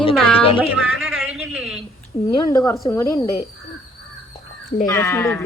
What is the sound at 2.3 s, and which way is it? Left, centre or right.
Speech, centre.